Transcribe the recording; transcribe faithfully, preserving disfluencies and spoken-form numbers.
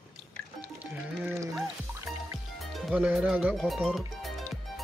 Oke. Bukan airnya agak kotor.